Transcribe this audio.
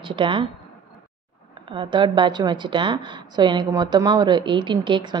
வச்சுட்டேன். தேர்ட் பேட்சும் வச்சுட்டேன். ஸோ எனக்கு மொத்தமாக ஒரு 18 கேக்ஸ்.